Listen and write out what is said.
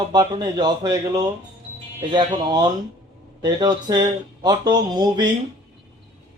বাটনে এই যে অফ হয়ে গেল, এই যে এখন অন। তো এটা হচ্ছে অটো মুভিং।